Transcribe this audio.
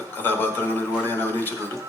കഥാപാത്രങ്ങൾ ഒരുപാട് ഞാൻ അഭിനയിച്ചിട്ടുണ്ട്.